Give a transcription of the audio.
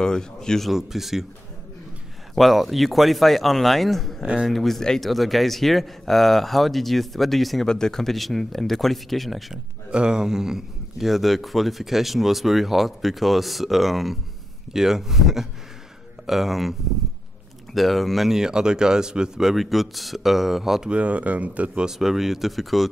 Usual PC. Well, you qualify online and with 8 other guys here. What do you think about the competition and the qualification actually? Yeah, the qualification was very hard because there are many other guys with very good hardware, and that was very difficult.